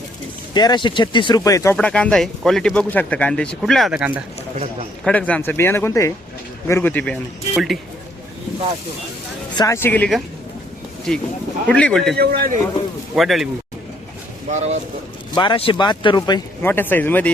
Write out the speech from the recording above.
1336 रुपये. चोपडा कांदा आहे. क्वालिटी बघू शकता कांद्याची. कुठला आहे आता कांदा? खडक जामचा. बियाणं कोणतं आहे? घरगुती बियाणं. क्वालिटी 600 गेली का? ठीक आहे. कुठली क्वालिटी? वडाळी. 1272 रुपये मोठ्या साईजमध्ये.